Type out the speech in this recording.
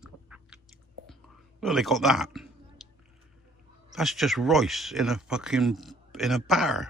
Well, they got that. That's just rice in a fucking, in a batter.